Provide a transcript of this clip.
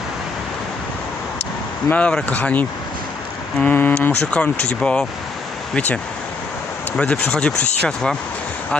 No dobra, kochani, muszę kończyć, bo wiecie, będę przechodził przez światła.